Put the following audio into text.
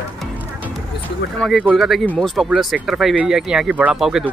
इसको आ गई कोलकाता की most popular sector 5 area की यहाँ की वड़ा पाव के।